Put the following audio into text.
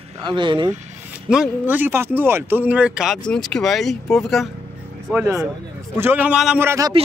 Tá vendo, hein? Não, onde que passa tudo óleo? Todo no mercado, onde que vai, o povo fica olhando. O jogo arrumar uma namorada rapidinho.